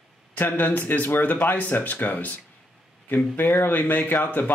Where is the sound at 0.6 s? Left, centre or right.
Left.